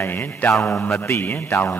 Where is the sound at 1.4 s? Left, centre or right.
Left.